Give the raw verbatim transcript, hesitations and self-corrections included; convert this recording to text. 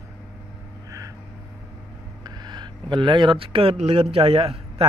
បលែងរត់ឆ្កើតលឿនចៃ។